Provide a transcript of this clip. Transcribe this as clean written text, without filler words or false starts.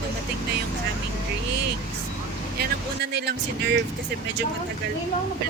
Dumating na yung aming drinks. Yan ang una nilang sinerve kasi medyo matagal.